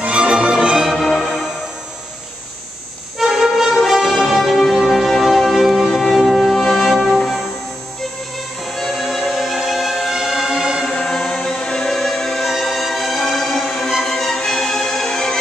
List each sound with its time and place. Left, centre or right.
0.0 s music: right
3.2 s music: centre
8.6 s music: centre
11.0 s music: centre